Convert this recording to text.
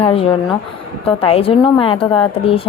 জন্য। তো তাই জন্য মা এত তাড়াতাড়ি এসে।